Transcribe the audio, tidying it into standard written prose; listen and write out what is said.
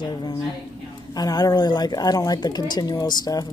And I don't like the continual stuff.